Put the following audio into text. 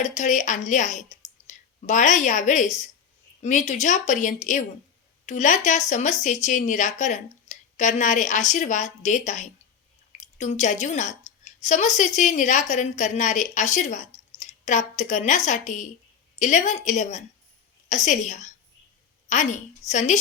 अडथळे आणले आहेत. बाळा, यावेळेस मी तुझ्यापर्यंत येऊन तुला त्या समस्येचे निराकरण करणारे आशीर्वाद देत आहे. तुमच्या जीवनात समस्येचे निराकरण करणारे आशीर्वाद प्राप्त करण्यासाठी 1111 असे लिहा आणि संदेश.